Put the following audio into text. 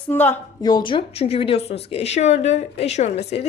Aslında yolcu. Çünkü biliyorsunuz ki eşi öldü. Eşi ölmeseydi.